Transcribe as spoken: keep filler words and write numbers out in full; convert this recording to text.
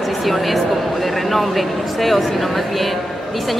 Exposiciones como de renombre en museos, sino más bien diseño.